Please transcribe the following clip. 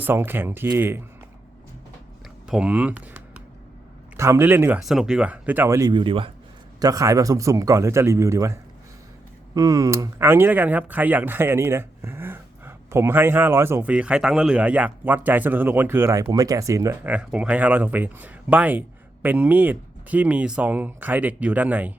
ซองแข็งที่ ผม ทำเล่นๆดีกว่า สนุกดีกว่าหรือจะเอาไว้รีวิวดีวะ จะขายแบบสุ่มๆก่อนหรือจะรีวิวดีวะ เอางี้แล้วกันครับ ใครอยากได้อันนี้นะ ผมให้500ส่งฟรี ใครตังค์แล้วเหลืออยากวัดใจสนุกสนุกมันคืออะไร ผมไม่แกะซีลด้วยอ่ะผมให้500ส่งฟรี ใบเป็นมีดที่มีซองไคเด็กอยู่ด้านใน